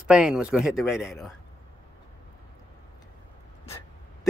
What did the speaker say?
Spain was going to hit the radiator.